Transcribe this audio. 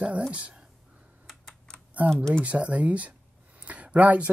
Set this and reset these. Right, so